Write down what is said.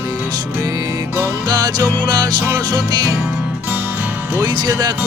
সুরে গঙ্গা যমুনা সরস্বতী বইছে দেখো।